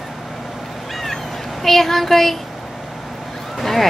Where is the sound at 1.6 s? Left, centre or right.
Centre.